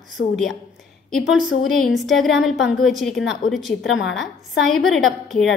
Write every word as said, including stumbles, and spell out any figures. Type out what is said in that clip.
സൂര്യ. ഇപ്പോൾ സൂര്യ ഇൻസ്റ്റാഗ്രാമിൽ പങ്കുവച്ചിരിക്കുന്ന ഒരു ചിത്രമാണ് സൈബർ ഇടം കീഴട.